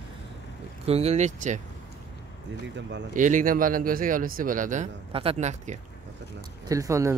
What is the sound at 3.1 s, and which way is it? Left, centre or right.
Speech, right.